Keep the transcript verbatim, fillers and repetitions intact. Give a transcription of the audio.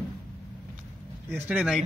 Yesterday night.